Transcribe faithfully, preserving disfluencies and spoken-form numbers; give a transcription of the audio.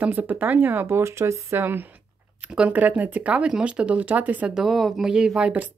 Там запитання або щось конкретне цікавить, можете долучатися до моєї Viber.